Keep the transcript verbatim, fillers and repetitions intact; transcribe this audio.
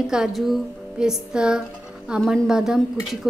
কাজু, পেস্তা, আমন্ড বাদাম কুচি।